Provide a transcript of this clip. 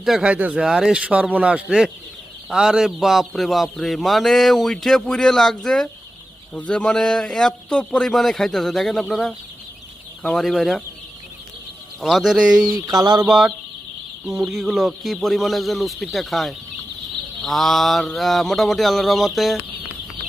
খাইতেছে। আরে সর্বনাশ রে, আরে বাপ রে বাপ রে, মানে উঠে পুড়ে লাগছে যে, মানে এত পরিমাণে খাইতেছে। দেখেন আপনারা খামারি ভাইরা, আমাদের এই কালার বার্ড মুরগিগুলো কি পরিমাণে যে লুসপিটটা খায়। আর মোটামুটি আল্লাহর রহমতে।